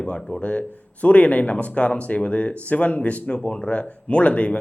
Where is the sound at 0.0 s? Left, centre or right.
Centre.